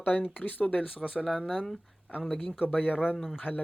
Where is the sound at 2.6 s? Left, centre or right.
Left.